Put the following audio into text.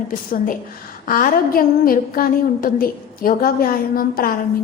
అనిపిస్తుంది. ఆరోగ్యం మెరుగ్గానే ఉంటుంది. యోగా వ్యాయామం.